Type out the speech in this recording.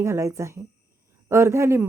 घालायचं आहे. अर्ध्या लिंब.